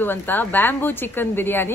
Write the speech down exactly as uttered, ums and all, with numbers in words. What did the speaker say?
ಅಂತ bamboo chicken biryani.